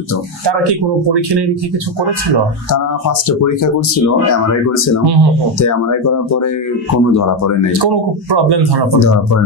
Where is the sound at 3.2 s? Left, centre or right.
Left.